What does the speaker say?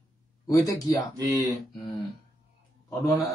Gwĩtĩkia. Tondũ ona.